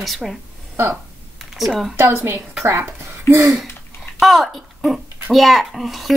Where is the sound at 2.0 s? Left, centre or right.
Right.